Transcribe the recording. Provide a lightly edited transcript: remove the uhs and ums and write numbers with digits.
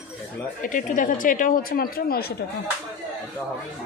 এটা একটু দেখাচ্ছে, এটাও হচ্ছে মাত্র 900 টাকা। এটা হবে।